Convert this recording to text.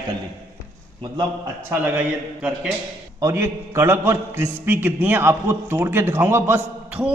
कर ली, मतलब अच्छा लगा ये करके। और ये कड़क और क्रिस्पी कितनी है आपको तोड़ के दिखाऊंगा, बस।